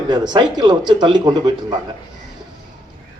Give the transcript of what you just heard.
கிடையாது, சைக்கிளில் வச்சு தள்ளி கொண்டு போயிட்டு இருந்தாங்க.